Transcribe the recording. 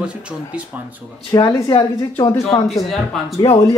34,500 का। 46,000 की चीज 34,500। 34,500। भैया होली।